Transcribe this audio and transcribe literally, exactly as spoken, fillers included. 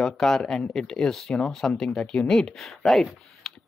car and it is, you know, something that you need, right?